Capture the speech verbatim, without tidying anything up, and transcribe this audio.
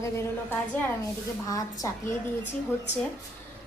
বেরোলো কাজে, আর আমি এদিকে ভাত চাপিয়ে দিয়েছি, হচ্ছে।